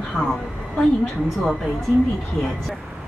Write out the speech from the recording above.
好，欢迎乘坐北京地铁。